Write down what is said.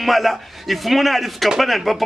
Mala ifumo nalifika